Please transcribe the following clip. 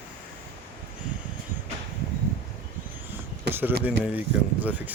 Посередині вікон зафіксовано.